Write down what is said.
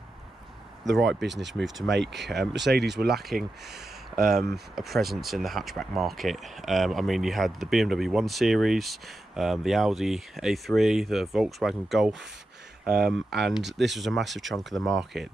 The right business move to make. Mercedes were lacking a presence in the hatchback market. I mean, you had the BMW 1 Series, the Audi A3, the Volkswagen Golf, and this was a massive chunk of the market.